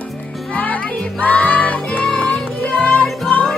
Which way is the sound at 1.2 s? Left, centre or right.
Left.